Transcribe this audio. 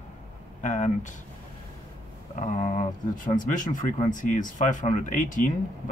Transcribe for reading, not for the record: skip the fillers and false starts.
And the transmission frequency is 518,